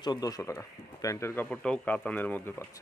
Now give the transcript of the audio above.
1400 টাকা। প্যান্টের কাপড়টাও কাতানের মধ্যে পাচ্ছে।